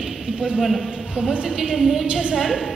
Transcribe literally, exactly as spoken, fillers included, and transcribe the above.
Y pues bueno, como este tiene mucha sal,